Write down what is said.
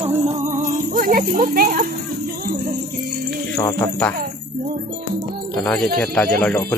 So tag tag. Tam no ces dhia tas ces los zaum.